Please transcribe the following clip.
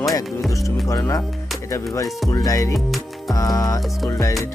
একদমই দুষ্টুমি করে না। এটা বিভার school diary. School ডায়েরিটা।